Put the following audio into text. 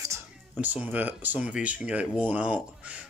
And some of these can get worn out.